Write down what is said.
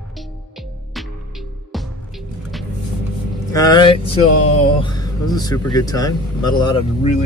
All right, so it was a super good time. Met a lot of really,